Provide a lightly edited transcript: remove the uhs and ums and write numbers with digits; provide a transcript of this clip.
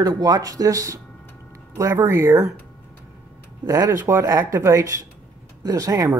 To watch this lever here. That is what activates this hammer.